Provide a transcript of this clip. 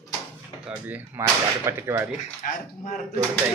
तो अभी मार आटो पट्टी के बारी। थोड़ा।